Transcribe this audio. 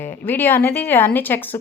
Video అనేది అన్ని checks.